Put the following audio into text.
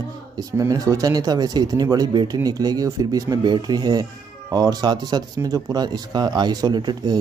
इसमें मैंने सोचा नहीं था वैसे इतनी बड़ी बैटरी निकलेगी और फिर भी इसमें बैटरी है। और साथ ही साथ इसमें जो पूरा इसका आइसोलेटेड।